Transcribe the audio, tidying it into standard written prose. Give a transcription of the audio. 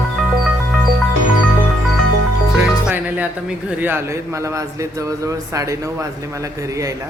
Friends, finally आता मी घरी आलोय. मला वाजले जवळजवळ 9:30 वाजले मला घरी यायला.